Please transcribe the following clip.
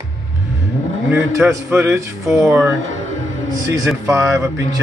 New test footage for season 5 of Pinche.